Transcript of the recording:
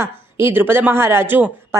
ఈ ద్రుపద మహారాజు.